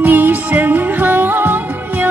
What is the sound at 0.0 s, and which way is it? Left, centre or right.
Music, right.